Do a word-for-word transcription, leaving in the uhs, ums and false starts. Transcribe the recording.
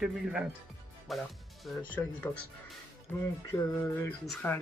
deux mille vingt, voilà, euh, sur Xbox. Donc euh, je vous ferai un